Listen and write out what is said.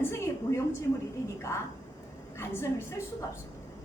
간성이 무용지물이 되니까 간성을 쓸 수가 없습니다.